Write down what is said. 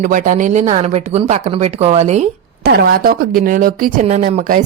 బఠానీలు నానబెట్టుకుని పక్కన పెట్టుకోవాలి. తర్వాత ఒక గిన్నెలోకి చిన్న నిమ్మకాయ